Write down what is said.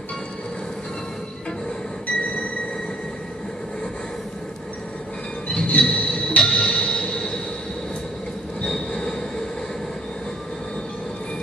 (no speech)